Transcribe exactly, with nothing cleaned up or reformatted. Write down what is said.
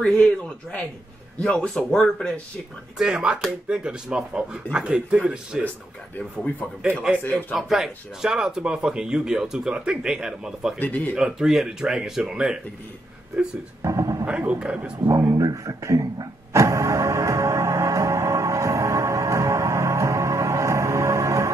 Three heads on a dragon. Yo, it's a word for that shit, my nigga. Damn, I can't think of this, my fault. I can't think of this shit. No goddamn before we fucking kill ourselves. And, and, and, in fact, shout out to motherfucking Yu-Gi-Oh too, because I think they had a motherfucking they did. Uh, three-headed dragon shit on there. They did. This is, I ain't gonna cap this. Long live the king.